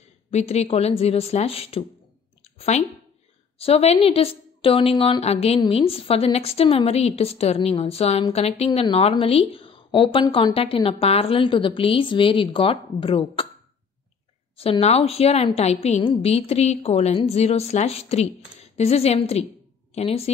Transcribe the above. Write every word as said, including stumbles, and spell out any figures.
B three colon zero slash two. Fine. So when it is turning on again means for the next memory it is turning on. So I am connecting the normally open contact in a parallel to the place where it got broke. So now here I am typing B three colon zero slash three. This is M three. Can you see?